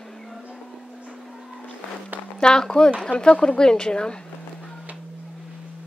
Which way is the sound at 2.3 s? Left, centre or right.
Left.